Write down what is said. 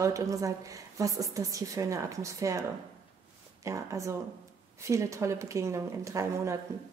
Und gesagt, was ist das hier für eine Atmosphäre? Ja, also viele tolle Begegnungen in 3 Monaten.